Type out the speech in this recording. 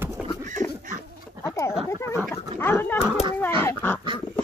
Oké, want dit heb ik. Hebben we nog.